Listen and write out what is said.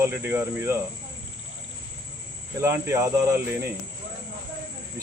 రెడ్డి గారి మీద ఎలాంటి ఆధారాలు లేని.